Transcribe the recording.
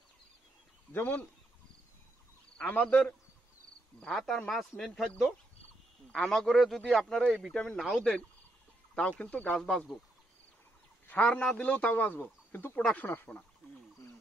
যেমন আমাদের ভাত আর মাছ মেন খাদ্য, আমাগরে যদি আপনারা এই ভিটামিন নাও দেন তাও কিন্তু গাছ বাঁচবো, সার না দিলেও তাও বাঁচবো, কিন্তু প্রোডাকশন আসবো না।